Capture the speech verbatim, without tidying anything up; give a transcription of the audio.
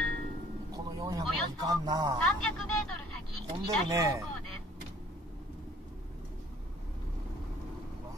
このよんひゃくはいかんな。さんびゃくメートル先、混んでるね。